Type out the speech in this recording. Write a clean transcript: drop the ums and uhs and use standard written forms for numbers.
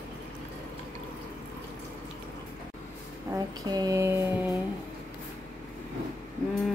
Okey.